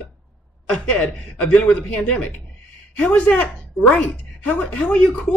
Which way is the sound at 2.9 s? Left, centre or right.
Centre.